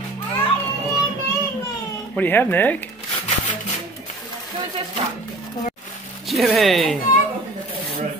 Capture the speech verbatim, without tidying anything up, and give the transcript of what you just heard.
What do you have, Nick? Who is this from? Jimmy!